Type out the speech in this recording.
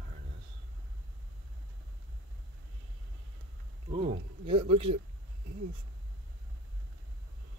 There it is. Ooh. Yeah, look at it move.